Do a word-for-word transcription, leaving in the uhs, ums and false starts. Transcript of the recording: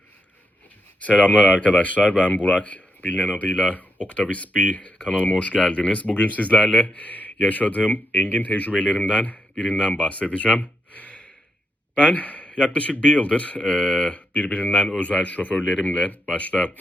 Selamlar arkadaşlar, ben Burak. Bilinen adıyla Octavis B, kanalıma hoş geldiniz. Bugün sizlerle yaşadığım engin tecrübelerimden birinden bahsedeceğim. Ben yaklaşık bir yıldır e, birbirinden özel şoförlerimle, başta